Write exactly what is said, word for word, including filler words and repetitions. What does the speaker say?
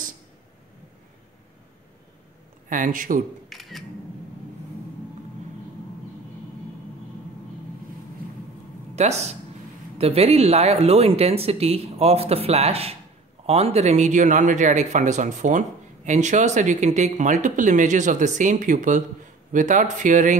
And shoot. Thus, the very low intensity of the flash on the Remidio non-mydriatic fundus on phone ensures that you can take multiple images of the same pupil without fearing.